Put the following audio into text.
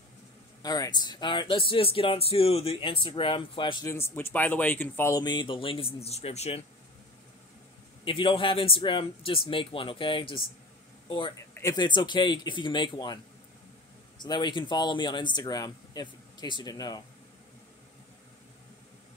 Alright, let's just get on to the Instagram questions, which, by the way, you can follow me. The link is in the description. If you don't have Instagram, just make one, okay? Or if it's okay if you can make one. So that way you can follow me on Instagram, in case you didn't know.